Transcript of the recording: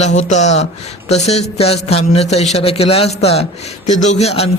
होता. तसेच त्यास थांबण्याचा इशारा केला असता ते दोघे आणखी.